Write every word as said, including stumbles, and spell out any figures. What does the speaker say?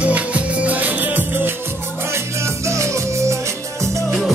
Bailando, bailando.